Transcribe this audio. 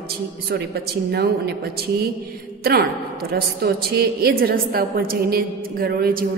પછી 9 અને પછી 3. તો રસ્તો છે એ જ રસ્તા ઉપર જઈને ગરોળી જીવડો.